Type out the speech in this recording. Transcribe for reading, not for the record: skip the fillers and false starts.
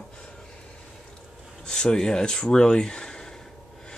So yeah, it's really.